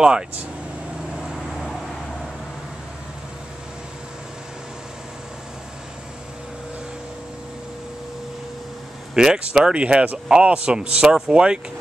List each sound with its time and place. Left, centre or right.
1.1 s vehicle: centre
9.1 s speech: centre